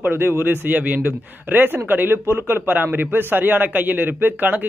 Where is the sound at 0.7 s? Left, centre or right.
Right.